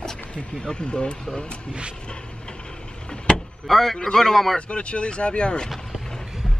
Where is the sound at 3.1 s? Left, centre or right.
Left.